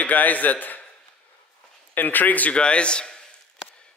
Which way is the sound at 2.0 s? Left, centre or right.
Left.